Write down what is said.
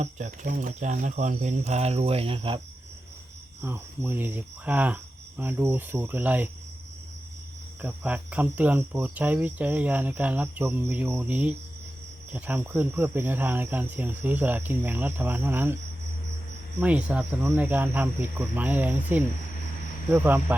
จากช่องอาจารย์นครเพ็ญพารวยนะครับ อ้าวมือนี้สิพามาดูสูตรอะไร กับฝากคำเตือนโปรดใช้วิจารณญาณในการรับชมวิดีโอนี้ จะทำขึ้นเพื่อเป็นแนวทางในการเสี่ยงซื้อสลากกินแบ่งรัฐบาลเท่านั้น ไม่สนับสนุนในการทำผิดกฎหมายใดทั้งสิ้น ด้วยความปราร